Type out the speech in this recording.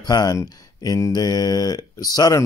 Japan in the southern.